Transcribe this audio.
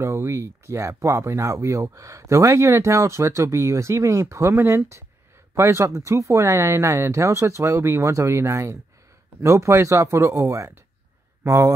The leak, yeah, probably not real. The regular Nintendo Switch will be receiving a permanent price drop to $249.99. Nintendo Switch Lite will be $179. No price drop for the OLED. Model.